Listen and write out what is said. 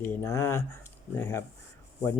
ดีนะนะครับ วัน